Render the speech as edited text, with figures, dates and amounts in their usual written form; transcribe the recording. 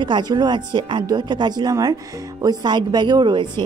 কাজলও আছে, আর দু একটা কাজল আমার ওই সাইড ব্যাগেও রয়েছে।